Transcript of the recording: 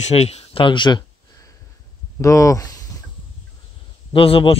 Dzisiaj także do zobaczenia.